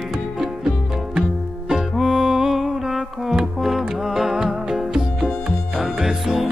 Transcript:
Una copa más, tal vez un